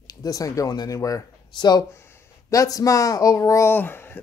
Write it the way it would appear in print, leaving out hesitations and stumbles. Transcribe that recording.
This ain't going anywhere. So that's my overall.